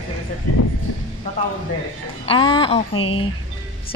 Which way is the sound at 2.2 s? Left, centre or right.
Centre.